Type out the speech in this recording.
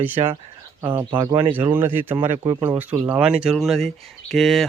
પૈસા ભાગવાની જરૂર નથી, તમારે કોઈ પણ વસ્તુ લાવવાની જરૂર નથી કે.